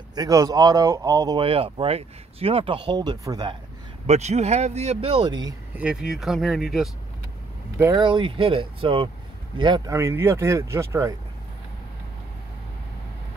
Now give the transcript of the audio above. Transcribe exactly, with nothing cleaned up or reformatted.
It goes auto all the way up, right? So you don't have to hold it for that. But you have the ability, if you come here and you just barely hit it. So you have to, I mean, you have to hit it just right.